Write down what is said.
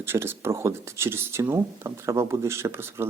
Проходити через стіну, там треба буде ще просверлити.